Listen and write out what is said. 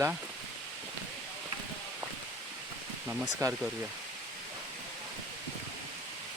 नमस्कार करूया.